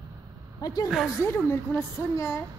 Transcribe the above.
Já tě rozjedu, Mirku, nesoně.